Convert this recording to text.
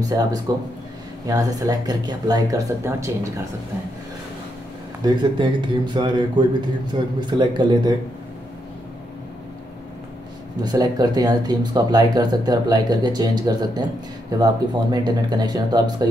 से आप इसको यहाँ से सेलेक्ट करके अप्लाई कर सकते हैं और चेंज कर सकते हैं। देख सकते हैं कि थीम्स आ रहे हैं, कोई भी थीम्स आदमी सेलेक्ट कर लेते हैं, जो सेलेक्ट करते हैं यहाँ से थीम्स को अप्लाई कर सकते हैं और अप्लाई करके चेंज कर सकते हैं। जब आपके फ़ोन में इंटरनेट कनेक्शन है तो आप इसका।